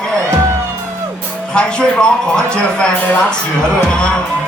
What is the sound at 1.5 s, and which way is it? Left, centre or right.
Music, centre.